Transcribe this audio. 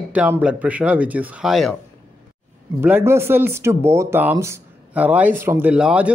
Arm blood pressure, which is higher. Blood vessels to both arms arise from the largest